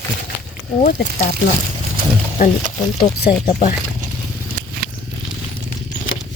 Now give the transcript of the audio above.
โอ้ยเป็นตับเนาะ อันฝนตกใส่กับบ้าน